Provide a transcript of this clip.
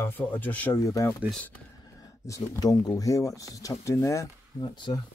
I thought I'd just show you about this little dongle here, what's tucked in there. That's a